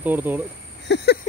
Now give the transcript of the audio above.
തോട് തോട്.